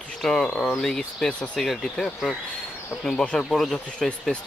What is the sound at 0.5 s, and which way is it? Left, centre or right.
Speech, left.